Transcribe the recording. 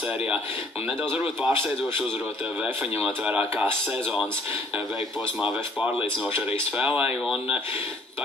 Sērijā. Un nedaudz varbūt pārsteidzoši uzvarot VEFa, ņemot vērā, kā sezonas beigu posmā VEF pārliecinoši arī spēlēja. Un